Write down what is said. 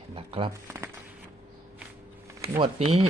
นะครับ งวดนี้